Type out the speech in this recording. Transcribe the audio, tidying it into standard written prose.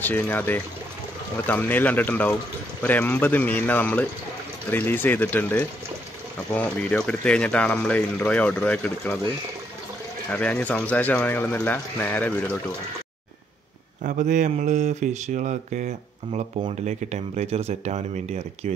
വെച്ച് കഴിഞ്ഞാൽ അതെ, നമ്മൾ തമ്മിൽ കണ്ടിട്ടുണ്ടാവും, ഒരു 80 മീനിനെ നമ്മൾ റിലീസ് ചെയ്തിട്ടുണ്ട്. അപ്പോൾ വീഡിയോ ഒക്കെ എടുത്ത് കഴിഞ്ഞിട്ടാണ് നമ്മൾ ഇൻട്രോയോ ഔട്ട്രോയോ ഒക്കെ എടുക്കുന്നത്. അപ്പോൾ ഞാൻ സംസാരിച്ച സമയങ്ങളൊന്നുമില്ല, നേരെ വീഡിയോയിലോട്ട് പോകാം. അപ്പോൾ ഇത് നമ്മൾ ഫിഷുകളൊക്കെ നമ്മളെ പോണ്ടിലേക്ക് ടെമ്പറേച്ചർ സെറ്റ് ആവാൻ വേണ്ടി ഇറക്കി.